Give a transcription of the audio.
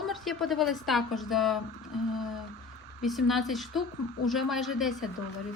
Walmart я подивилась також за 18 штук, уже майже 10 доларів.